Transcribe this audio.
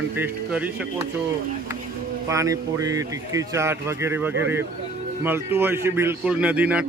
Test કરી શકો છો. પાણીપુરી, ટિક્કી ચાટ વગેરે વગેરે મળતું હોય છે, બિલકુલ નદીના.